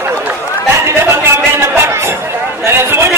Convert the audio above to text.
Daal di def ak ñoom benn pacte na leen su ma.